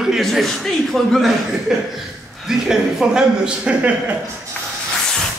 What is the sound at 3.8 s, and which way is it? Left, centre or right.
Speech, right.